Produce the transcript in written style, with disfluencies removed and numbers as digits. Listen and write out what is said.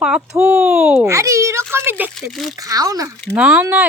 পাথর। আরে এরকমই দেখতে, তুমি খাও না। না না।